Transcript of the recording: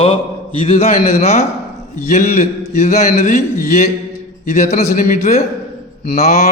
இதுதான் என்னதுன்னா எல், இதுதான் என்னது ஏ. இது எத்தனை சென்டிமீட்ரு? 4.